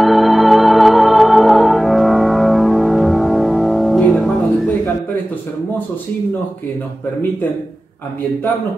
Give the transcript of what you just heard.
Muy bien, hermanos, después de cantar estos hermosos himnos que nos permiten ambientarnos.